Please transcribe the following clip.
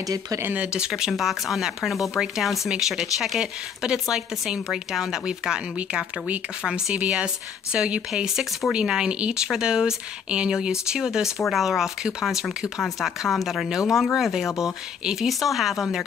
I did put in the description box on that printable breakdown, so make sure to check it. But it's like the same breakdown that we've gotten week after week from CVS. So you pay $6.49 each for those, and you'll use two of those $4 off coupons from coupons.com that are no longer available. If you still have them, they're